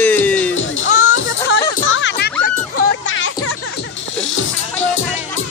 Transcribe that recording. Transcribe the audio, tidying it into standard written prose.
អូវាឃើញអស់អាណាឃើញដែរ។